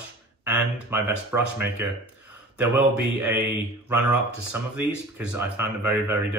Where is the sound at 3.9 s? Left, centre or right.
Centre.